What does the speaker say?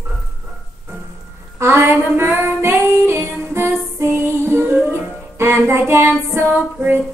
I'm a mermaid in the sea, and I dance so pretty.